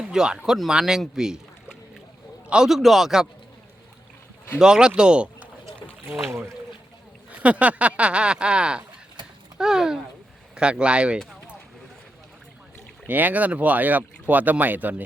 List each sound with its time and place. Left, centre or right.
0.0 s speech: centre
2.5 s a man's voice: centre
4.6 s speech: centre
7.3 s speech: centre
13.1 s speech: right